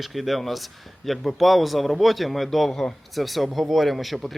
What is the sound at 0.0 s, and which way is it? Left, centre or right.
Speech, centre.